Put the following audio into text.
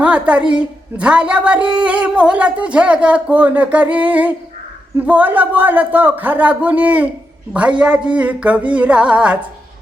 म्हातारी झाल्यावरी मोल तुझे ग कोण करी, बोल बोल तो खरा गुणी भैयाजी कविराज.